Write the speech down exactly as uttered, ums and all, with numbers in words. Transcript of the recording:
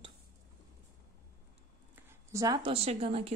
Já tô chegando aqui.